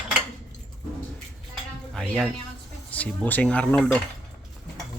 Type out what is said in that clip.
Ayan, si Busing Arnoldo.